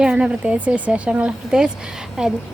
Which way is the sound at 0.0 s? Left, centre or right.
Centre.